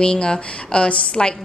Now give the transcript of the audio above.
A slight